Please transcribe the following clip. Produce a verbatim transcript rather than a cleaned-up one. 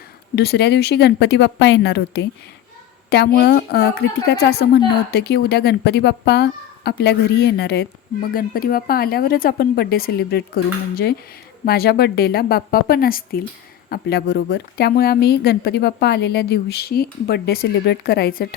दुसऱ्या दिवशी गणपती बाप्पा येणार होते, त्यामुळं अ, कृतिकाचं असं म्हणणं होतं की उद्या गणपती बाप्पा आपल्या घरी येणार आहेत, मग गणपती बाप्पा आल्यावरच आपण बड्डे सेलिब्रेट करू, म्हणजे माझ्या बड्डेला बाप्पा पण असतील आपल्याबरोबर. त्यामुळे आम्ही गणपती बाप्पा आलेल्या दिवशी बड्डे सेलिब्रेट करायचं.